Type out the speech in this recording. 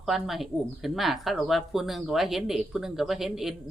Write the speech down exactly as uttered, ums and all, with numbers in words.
ขอนไม้อุ้มขึ้นมาเขาเลยว่าผู้หนึ่งก็ว่าเห็นเด็กผู้หนึ่งก็ว่าเห็นเอ็น